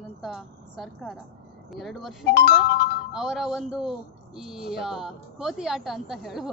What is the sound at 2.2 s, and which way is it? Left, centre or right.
Speech, left.